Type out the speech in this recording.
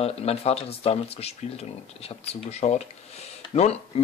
Mein Vater hat es damals gespielt und ich habe zugeschaut. Nun,